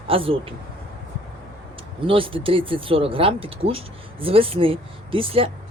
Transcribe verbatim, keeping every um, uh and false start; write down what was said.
Азоту. Вносьте тридцять-сорок грам під кущ з весни після.